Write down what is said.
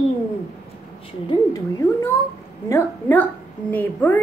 Children, do you know? N, N, neighbor.